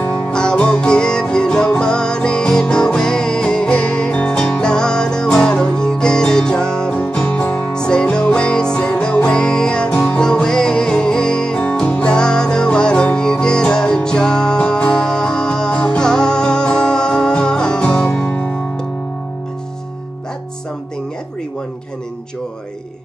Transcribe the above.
I won't give you no money, no way. Nana, why don't you get a job? Say no way, say no way, no way. Nana, why don't you get a job? That's something everyone can enjoy.